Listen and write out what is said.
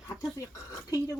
밭에서 이렇게 이래.